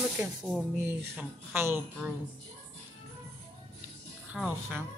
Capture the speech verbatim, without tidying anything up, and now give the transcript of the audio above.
Looking for me some cold brew coffee.